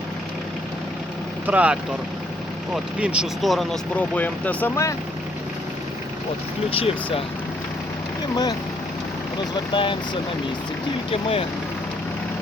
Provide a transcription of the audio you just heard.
Трактор. От в іншу сторону спробуємо те саме. От, включився. І ми розвертаємося на місці. Тільки ми